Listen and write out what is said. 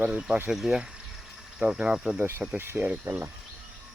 বাড়ির পাশে দিয়ে, তখন আপনাদের সাথে শেয়ার করলাম।